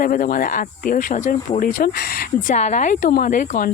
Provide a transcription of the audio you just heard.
হবে তোমাদের আত্মীয় স্বজন, পরিজন, যারাই তোমাদের।